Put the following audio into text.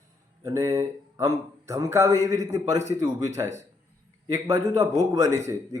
અને આમ ધમકાવે એવી રીતની પરિસ્થિતિ ઊભી થાય છે. એક બાજુ તો આ ભોગ બની છે.